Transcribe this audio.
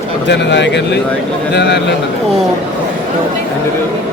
ജനനായകനിലുണ്ടല്ലോ. അതിന്റെ ഒരു.